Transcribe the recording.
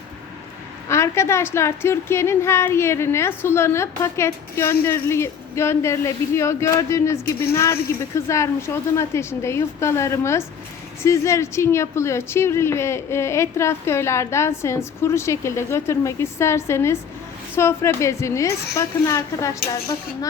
Arkadaşlar, Türkiye'nin her yerine sulanıp paket gönderilebiliyor. Gördüğünüz gibi nar gibi kızarmış odun ateşinde yufkalarımız sizler için yapılıyor. Çivril ve etraf köylerdenseniz, kuru şekilde götürmek isterseniz sofra beziniz. Bakın arkadaşlar, bakın.